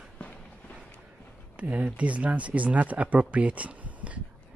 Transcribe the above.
This lens is not appropriate.